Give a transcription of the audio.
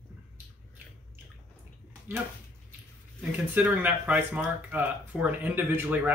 Yep. And considering that price mark for an individually wrapped